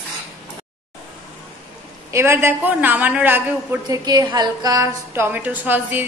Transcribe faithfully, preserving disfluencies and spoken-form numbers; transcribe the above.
এবার দেখো নামানোর আগে উপর থেকে হালকা টমেটো সস দিয়ে।